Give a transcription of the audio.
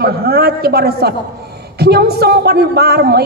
មហាជាបរិសុទ្ធខ្ញុំសូមបុណ្យបារមី។